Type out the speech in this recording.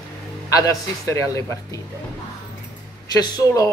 Ad assistere alle partite. C'è solo